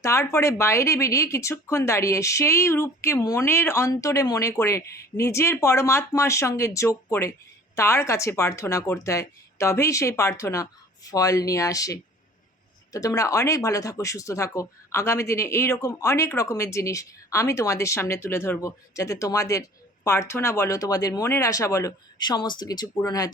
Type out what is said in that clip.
তারপরে বাইরে বেরিয়ে কিছুক্ষণ দাঁড়িয়ে সেই রূপকে মনের অন্তরে মনে করে নিজের পরমাত্মার সঙ্গে যোগ করে তার কাছে প্রার্থনা করতে হয়, তবেই সেই প্রার্থনা ফল নিয়ে আসে। তো তোমরা অনেক ভালো থাকো, সুস্থ থাকো। আগামী দিনে এই রকম অনেক রকমের জিনিস আমি তোমাদের সামনে তুলে ধরবো, যাতে তোমাদের প্রার্থনা বলো, তোমাদের মনের আশা বলো, সমস্ত কিছু পূরণ হয়।